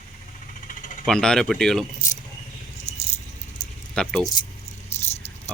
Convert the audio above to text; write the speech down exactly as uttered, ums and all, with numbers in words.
പണ്ടാരപ്പെട്ടികളും തട്ടവും.